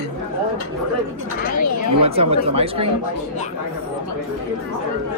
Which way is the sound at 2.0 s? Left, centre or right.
Centre.